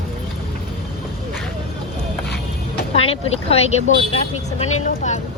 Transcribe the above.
પાણીપુરી ખવાઈ ગઈ, બહુ ટ્રાફિક છે, મને ન ભાવે.